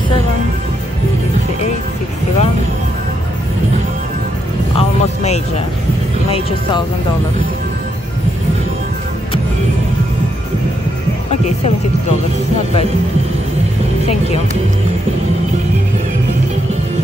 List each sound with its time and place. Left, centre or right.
4.7 s music: left
14.0 s speech: centre